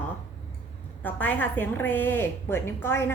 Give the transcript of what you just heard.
ต่อไปค่ะเสียงเร เปิดนิ้วก้อยนะ